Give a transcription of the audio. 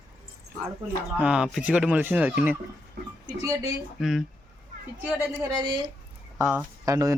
ఆడుకుని. పిచ్చిగడ్డి మొలిచింది అది పిన్ని. పిచ్చిగడ్డి. పిచ్చిగడ్డి ఎందుకు అది? నువ్వు.